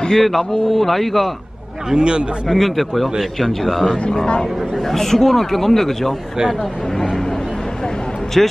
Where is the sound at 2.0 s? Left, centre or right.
Right.